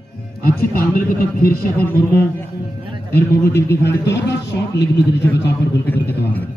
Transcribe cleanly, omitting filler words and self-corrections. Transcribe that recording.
अच्छी तालमेल के तहत फिर से अपन मुर्मू और मुर्मू टीम के खिलाड़ी जोरदार शॉट लेकिन नीचे कहां पर गोलकीपर के द्वारा।